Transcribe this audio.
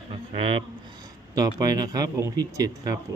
นะครับ ต่อไปนะครับองค์ที่ 7 ครับ